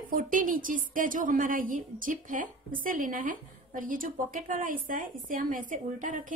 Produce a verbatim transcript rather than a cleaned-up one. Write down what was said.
Fourteen inches का जो हमारा ये जिप है उसे लेना है और ये जो पॉकेट वाला हिस्सा है इसे हम ऐसे उल्टा रखें।